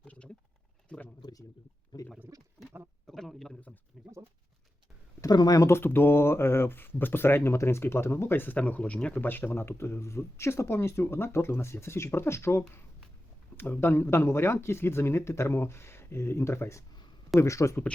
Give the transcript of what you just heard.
Тепер ми маємо доступ до безпосередньо материнської плати ноутбука і системи охолодження. Як ви бачите, вона тут чиста повністю, однак тротли у нас є. Це свідчить про те, що в даному варіанті слід замінити термоінтерфейс. Коли ви щось тут